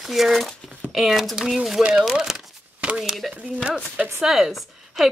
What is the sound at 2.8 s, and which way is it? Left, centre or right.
Speech, centre.